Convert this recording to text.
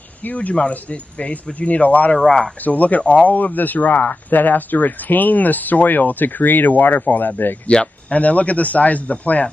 Huge amount of space, but you need a lot of rock. So look at all of this rock that has to retain the soil to create a waterfall that big. And then look at the size of the plant.